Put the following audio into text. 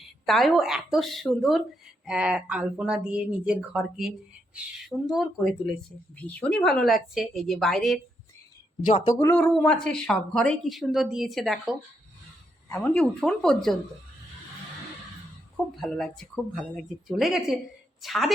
তাই ও এত সুন্দর আলপনা দিয়ে নিজের ঘরকে সুন্দর করে তুলেছে, ভীষণই ভালো লাগছে। এই যে বাইরের যতগুলো রুম আছে সব ঘরেই কি সুন্দর দিয়েছে দেখো, এমনকি উঠোন পর্যন্ত। খুব ভালো লাগছে, খুব ভালো লাগছে। চলে গেছে ছাদে।